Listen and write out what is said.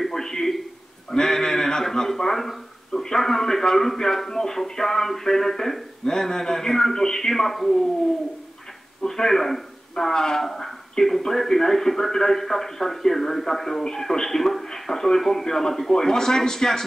Εποχή. Ναι, να το. Παράδειγμα, το φτιάχναν με καλούπι ατμό φωτιά, αν φαίνεται. Ναι. Το γίναν το σχήμα που θέλαν και που πρέπει να έχει κάποιες αρχές, δηλαδή κάποιο σωστό σχήμα. Αυτό δικό μου πειραματικό είναι. Πόσα έχεις φτιάξει;